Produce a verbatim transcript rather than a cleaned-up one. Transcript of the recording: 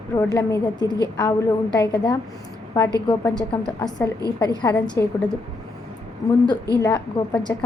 రోడ్ల మీద తిరిగే ఆవులు ఉంటాయి కదా, వాటి గోపంచకంతో అస్సలు ఈ పరిహారం చేయకూడదు. ముందు ఇలా గోపంచకం.